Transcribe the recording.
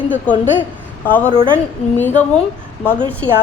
கொண்டு அவருடன் மிகவும் மகிழ்ச்சியாக.